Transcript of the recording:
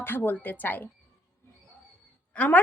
কথা বলতে চায়। আমার।